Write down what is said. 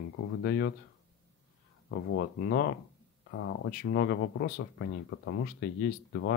Выдает. Вот, но очень много вопросов по ней, потому что есть два.